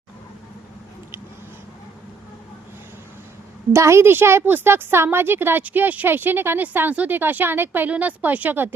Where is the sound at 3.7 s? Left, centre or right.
Right.